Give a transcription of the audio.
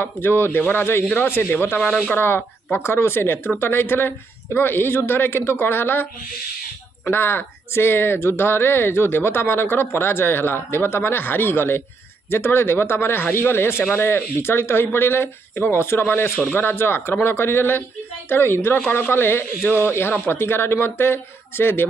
ଯେଉଁ ଦେବରାଜ ଇନ୍ଦ୍ର, ସେ ଦେବତାମାନଙ୍କର ପକ୍ଷରୁ ସେ ନେତୃତ୍ୱ ନେଇଥିଲେ। ଏବଂ ଏଇ ଯୁଦ୍ଧରେ କିନ୍ତୁ କ'ଣ ହେଲା ନା, ସେ ଯୁଦ୍ଧରେ ଯେଉଁ ଦେବତାମାନଙ୍କର ପରାଜୟ ହେଲା, ଦେବତାମାନେ ହାରିଗଲେ। ଯେତେବେଳେ ଦେବତାମାନେ ହାରିଗଲେ, ସେମାନେ ବିଚଳିତ ହୋଇପଡ଼ିଲେ ଏବଂ ଅସୁରମାନେ ସ୍ୱର୍ଗରାଜ୍ୟ ଆକ୍ରମଣ କରିନେଲେ। ତେଣୁ ଇନ୍ଦ୍ର କ'ଣ କଲେ, ଯେଉଁ ଏହାର ପ୍ରତିକାର ନିମନ୍ତେ ସେ ଦେବ।